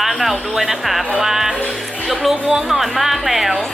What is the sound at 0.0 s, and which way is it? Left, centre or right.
Speech, centre.